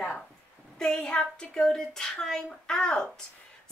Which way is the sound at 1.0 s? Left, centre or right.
Centre.